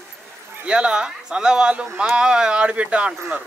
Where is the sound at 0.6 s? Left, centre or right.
Centre.